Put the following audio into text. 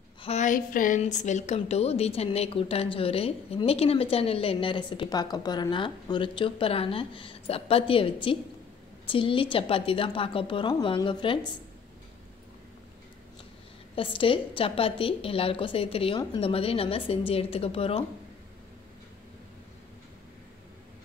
Hi friends, welcome to the Chennai Koottanchoru. இன்றைக்கி நம்ம சேனலில் என்ன ரெசிபி பார்க்க போகிறோன்னா, ஒரு சூப்பரான சப்பாத்தியை வச்சு சில்லி சப்பாத்தி தான் பார்க்க போகிறோம். வாங்க ஃப்ரெண்ட்ஸ், ஃபஸ்ட்டு சப்பாத்தி எல்லாருக்கும் செய்ய தெரியும். இந்த மாதிரி நம்ம செஞ்சு எடுத்துக்க போகிறோம்.